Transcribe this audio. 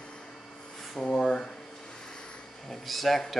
For an X-Acto.